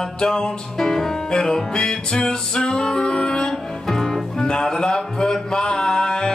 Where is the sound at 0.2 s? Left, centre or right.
Centre.